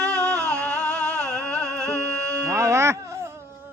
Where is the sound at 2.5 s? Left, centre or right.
Right.